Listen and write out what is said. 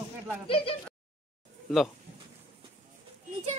लो।